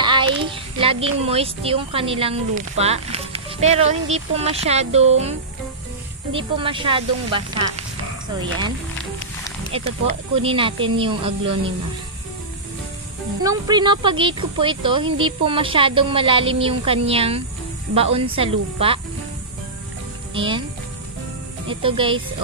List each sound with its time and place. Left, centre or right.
0.0 s speech: centre
6.3 s speech: centre
13.4 s speech: centre
20.3 s speech: centre
21.6 s speech: centre